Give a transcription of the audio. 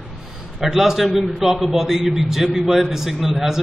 At last, I'm going to talk about AUDJPY. The signal has